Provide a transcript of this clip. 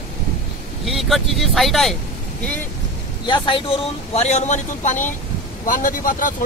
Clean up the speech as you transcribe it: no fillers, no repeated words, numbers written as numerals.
ही इकडची जी साईट आहे, ही या साईटवरून वारी हनुमान इथून पाणी वान नदी पात्रात.